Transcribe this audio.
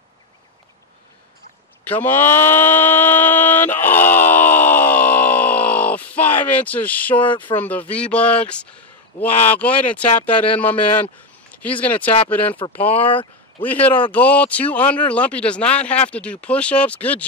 Come on! Oh, 5 inches short from the V-Bucks. Wow, go ahead and tap that in, my man. He's going to tap it in for par. We hit our goal, 2 under. Lumpy does not have to do push-ups. Good